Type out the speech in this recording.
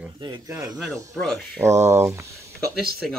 There you go, metal brush. Got this thing.